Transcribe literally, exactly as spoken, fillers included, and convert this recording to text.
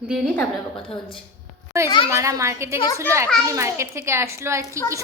দিয়ে নিই, তারপরে আবার কথা বলছি। এই যে মারা মার্কেটে গেছিলো, এখনই মার্কেট থেকে আসলো। আর কি কি।